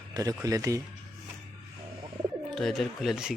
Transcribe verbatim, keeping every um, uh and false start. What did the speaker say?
তো এটা খুলে দিই। তো এদের খুলে দিছি।